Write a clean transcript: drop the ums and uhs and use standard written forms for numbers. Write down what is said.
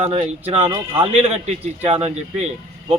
ఇచ్చినాను, కాలనీలు కట్టించి ఇచ్చానని చెప్పి.